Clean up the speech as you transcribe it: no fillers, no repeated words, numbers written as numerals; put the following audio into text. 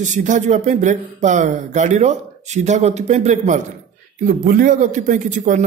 ସିଧା ଯିବା ପାଇଁ ବ୍ରେକ୍ ବା ଗାଡ଼ିର ସିଧା ଗତି ପାଇଁ ବ୍ରେକ୍ ମାରିଦେଲେ, କିନ୍ତୁ ବୁଲିବା ଗତି ପାଇଁ କିଛି କରିନା।